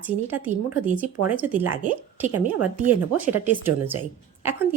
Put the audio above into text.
চিনিটা 3 মুঠো দিয়েছি, পরে যদি লাগে ঠিক আমি আবার দিয়ে নেবো, সেটা টেস্ট অনুযায়ী। এখন।